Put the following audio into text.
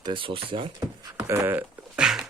De sosyal.